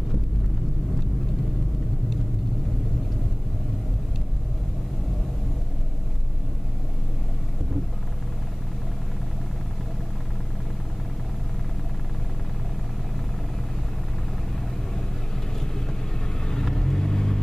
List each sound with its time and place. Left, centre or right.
16.6 s vehicle: centre